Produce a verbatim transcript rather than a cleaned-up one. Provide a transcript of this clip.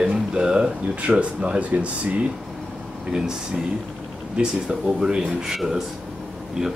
And the uterus. Now as you can see, you can see this is the ovary and uterus. You have